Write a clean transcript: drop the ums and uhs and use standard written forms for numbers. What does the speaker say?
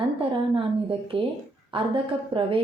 ನಂತರ ನಾನು ಇದಕ್ಕೆ ಅರ್ಧ ಕಪ್ ರವೆ.